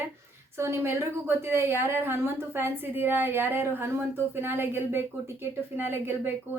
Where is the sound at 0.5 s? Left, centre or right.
Right.